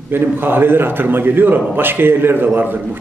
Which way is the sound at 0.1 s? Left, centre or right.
Right.